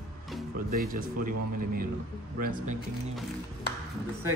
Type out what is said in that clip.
For Datejust 41mm, brand spanking new. And the